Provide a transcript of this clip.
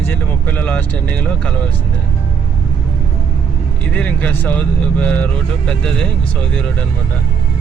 30లో last ఎండింగ్లో కలవాల్సిందే. ఇది ఇంకా సౌదీ రోడ్డు పెద్దది, ఇంకా సౌదీ రోడ్డు అనమాట.